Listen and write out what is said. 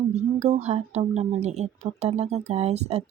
Bingo hotdog na maliit po talaga guys at